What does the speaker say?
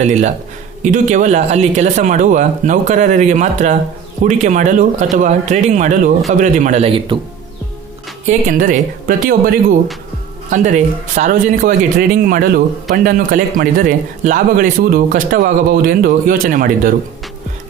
ಇರಲಿಲ್ಲ. ಇದು ಕೇವಲ ಅಲ್ಲಿ ಕೆಲಸ ಮಾಡುವ ನೌಕರರಿಗೆ ಮಾತ್ರ ಹೂಡಿಕೆ ಮಾಡಲು ಅಥವಾ ಟ್ರೇಡಿಂಗ್ ಮಾಡಲು ಅಭಿವೃದ್ಧಿ ಮಾಡಲಾಗಿತ್ತು. ಏಕೆಂದರೆ ಪ್ರತಿಯೊಬ್ಬರಿಗೂ, ಅಂದರೆ ಸಾರ್ವಜನಿಕವಾಗಿ ಟ್ರೇಡಿಂಗ್ ಮಾಡಲು ಫಂಡನ್ನು ಕಲೆಕ್ಟ್ ಮಾಡಿದರೆ ಲಾಭ ಗಳಿಸುವುದು ಕಷ್ಟವಾಗಬಹುದು ಎಂದು ಯೋಚನೆ ಮಾಡಿದ್ದರು.